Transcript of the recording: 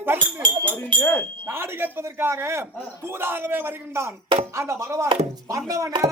பரிந்து நாடு கேட்பதற்காக தூதாகவே வருகின்றான். அந்த பகவான் வந்தவன்.